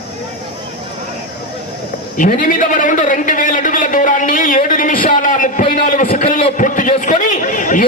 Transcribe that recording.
ఎనిమిదవ రౌండ్ 2000 అడుగుల దూరాన్ని 7 నిమిషాల 34 సెకండ్లలో పూర్తి చేసుకుని.